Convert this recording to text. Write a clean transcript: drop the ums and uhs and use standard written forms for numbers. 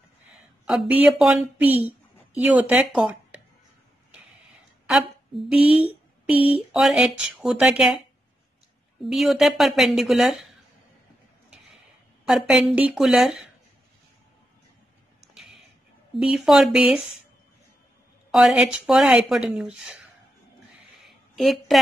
और B upon P ये होता है कॉट। अब B, P और H होता क्या है? B होता है perpendicular, B for base और H for hypotenuse. एक।